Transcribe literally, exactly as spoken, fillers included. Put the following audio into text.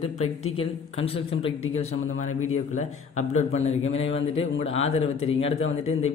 Practical construction practical சம்மந்தமான வீடியோக்களை upload பண்ணிருக்கேன். எனவே வந்துட்டு உங்களோட ஆதரவை தெரியுங்க. அடுத்து வந்துட்டு இந்த.